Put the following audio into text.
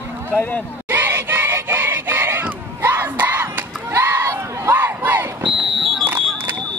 Tight end. Get it, get it, get it, get it. Don't stop. Go work with it.